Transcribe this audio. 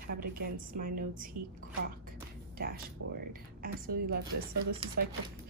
Have it against my Notiqoo Croc dashboard. I absolutely love this. So this is like the